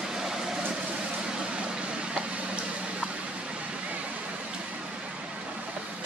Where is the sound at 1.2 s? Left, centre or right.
Right.